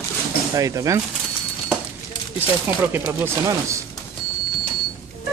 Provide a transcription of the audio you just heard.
Aí, tá vendo? Isso aí compra o quê? Pra 2 semanas?